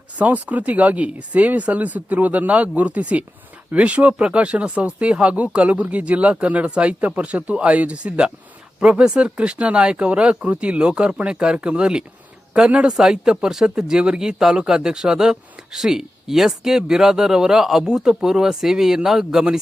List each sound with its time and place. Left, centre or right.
0.2 s speech: right